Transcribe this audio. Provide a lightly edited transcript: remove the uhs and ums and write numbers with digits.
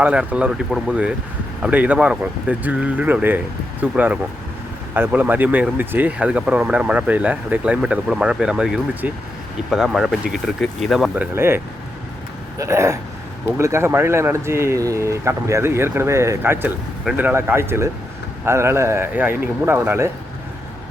காலை நேரத்துலலாம் ரொட்டி போடும்போது அப்படியே இதமாக இருக்கும், அப்படியே ஜில்லுன்னு அப்படியே சூப்பராக இருக்கும். அது போல் மதியமே இருந்துச்சு. அதுக்கப்புறம் ரொம்ப நேரம் மழை பெய்யல. அப்படியே கிளைமேட் அது போல் மழை பெய்கிற மாதிரி இருந்துச்சு. இப்போ தான் மழை பெஞ்சிக்கிட்டு இருக்குது. இதமாக நண்பர்களே, உங்களுக்காக மழையில் நனைஞ்சி காட்ட முடியாது. ஏற்கனவே காய்ச்சல், 2 நாளாக காய்ச்சல். அதனால் ஏன் இன்றைக்கி 3வது நாள்.